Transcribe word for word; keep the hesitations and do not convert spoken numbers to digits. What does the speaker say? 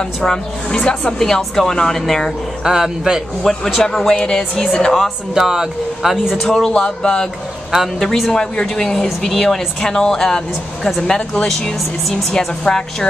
Comes from, but he's got something else going on in there. Um, but what, whichever way it is, he's an awesome dog. Um, he's a total love bug. Um, the reason why we are doing his video in his kennel um, is because of medical issues. It seems he has a fracture.